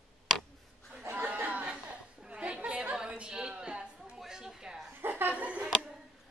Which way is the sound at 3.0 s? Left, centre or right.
Centre.